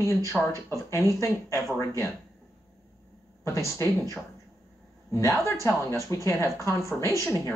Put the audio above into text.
Be in charge of anything ever again. But they stayed in charge. Now they're telling us we can't have confirmation hearings.